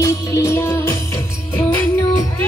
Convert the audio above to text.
पिया।